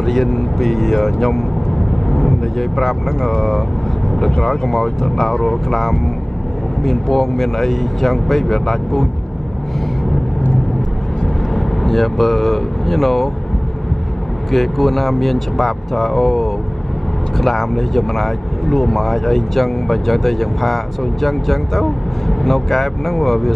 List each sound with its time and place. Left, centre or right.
0.0 s speech: centre
2.0 s vehicle: centre
2.8 s speech: centre
6.8 s speech: centre
11.5 s speech: centre
14.5 s speech: centre